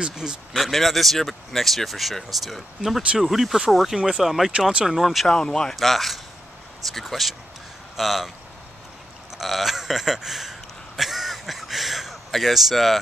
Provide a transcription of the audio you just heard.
Maybe not this year, but next year for sure. Let's do it. Number two, who do you prefer working with, Mike Johnson or Norm Chow, and why? That's a good question. I guess.